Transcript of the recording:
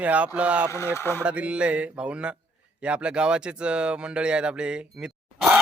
आपलं आपण एक कोंबडा दिलेला आहे भाऊंना. हे आपल्या गावाचेच मंडळी आहेत आपले मित्र.